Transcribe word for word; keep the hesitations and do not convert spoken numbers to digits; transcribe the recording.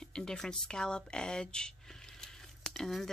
and different scallop edge. And then